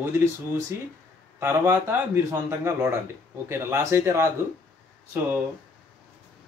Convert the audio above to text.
వదిలి చూసి తర్వాత మీరు సొంతంగా లోడండి, ఓకేనా? లాస్ అయితే రాదు. సో.